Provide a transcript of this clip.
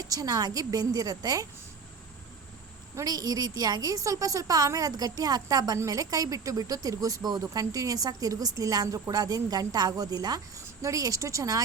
ಚೆನ್ನಾಗಿ ಬೆಂದಿರುತ್ತೆ. ನೋಡಿ, ಈ ರೀತಿಯಾಗಿ ಸ್ವಲ್ಪ ಸ್ವಲ್ಪ ಆಮೇಲೆ ಅದು ಗಟ್ಟಿ ಹಾಕ್ತಾ ಬಂದಮೇಲೆ ಕೈ ಬಿಟ್ಟು ಬಿಟ್ಟು ತಿರುಗಿಸ್ಬೋದು. ಕಂಟಿನ್ಯೂಸ್ ಆಗಿ ತಿರುಗಿಸ್ಲಿಲ್ಲ ಅಂದರೂ ಕೂಡ ಅದೇನು ಗಂಟು ಆಗೋದಿಲ್ಲ. ನೋಡಿ, ಎಷ್ಟು ಚೆನ್ನಾಗಿ.